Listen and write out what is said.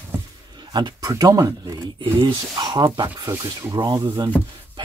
And predominantly it is hardback focused rather than